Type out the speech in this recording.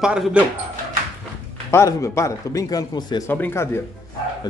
Para, Jubileu. Para, Jubileu, para. Tô brincando com você, é só brincadeira.